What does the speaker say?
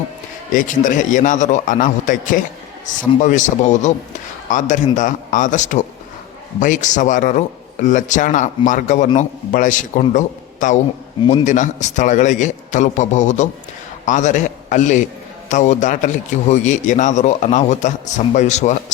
ಏಕೆಂದರೆ ಏನಾದರೂ ಅನಾಹುತಕ್ಕೆ ಸಂಭವಿಸಬಹುದು. ಆದ್ದರಿಂದ ಆದಷ್ಟು ಬೈಕ್ ಸವಾರರು ಲಚ್ಯಾಣ ಮಾರ್ಗವನ್ನು ಬಳಸಿಕೊಂಡು ತಾವು ಮುಂದಿನ ಸ್ಥಳಗಳಿಗೆ ತಲುಪಬಹುದು. ಆದರೆ ಅಲ್ಲಿ ತಾವು ದಾಟಲಿಕ್ಕೆ ಹೋಗಿ ಏನಾದರೂ ಅನಾಹುತ ಸಂಭವಿಸುವ.